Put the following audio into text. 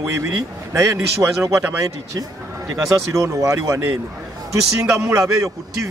Weebiri, naye ndi sure ayinza n'okuba tamanyi nti ki ti kasasiro ono waali wano eno. Tusinga mulaba eyo ku TV.